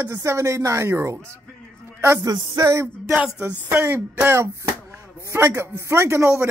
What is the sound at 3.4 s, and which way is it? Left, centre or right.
A woman's voice, right.